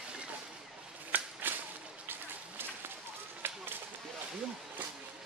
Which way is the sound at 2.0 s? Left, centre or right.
Right.